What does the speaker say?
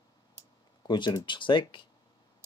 Ko'chirib chiqsak.